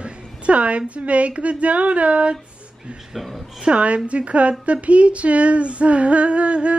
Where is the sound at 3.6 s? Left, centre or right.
Right.